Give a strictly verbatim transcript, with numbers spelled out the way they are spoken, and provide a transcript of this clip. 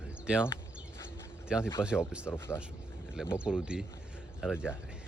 ત્યાં ત્યાંથી પછી ઓફિસ તરફ જશું, એટલે બપોર સુધી રજા છે.